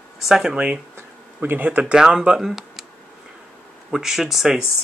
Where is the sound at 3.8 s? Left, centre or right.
Centre.